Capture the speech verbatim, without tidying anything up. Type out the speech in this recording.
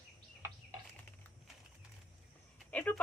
একটু।